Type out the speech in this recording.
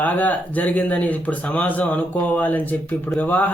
బాగా జరిగిందని ఇప్పుడు సమాజం అనుకోవాలని చెప్పి ఇప్పుడు వివాహ.